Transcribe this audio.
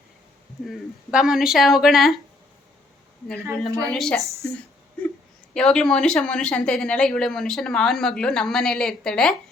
ಬಾ ಮನುಷ್ಯ, ಹೋಗೋಣ. ನೋಡಿ, ಇವ್ಳು ನಮ್ಮ ಮನುಷ್ಯ. ಯಾವಾಗಲೂ ಮನುಷ್ಯ ಮನುಷ್ಯ ಅಂತ ಇದೀನಲ್ಲ, ಇವಳೇ ಮನುಷ್ಯ. ನಮ್ಮ ಮಾವನ ಮಗಳು, ನಮ್ಮ ಮನೆಯಲ್ಲೇ ಇರ್ತಾಳೆ.